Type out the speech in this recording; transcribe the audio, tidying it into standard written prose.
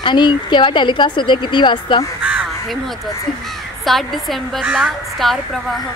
आणि केव्हा टेलिकास्ट होते, किती वाजता? हां, हे महत्त्वाचं आहे. 7 डिसेंबरला स्टार प्रवाह.